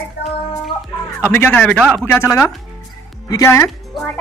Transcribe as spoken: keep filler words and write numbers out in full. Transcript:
आपने क्या खाया बेटा? आपको क्या अच्छा लगा? ये क्या है?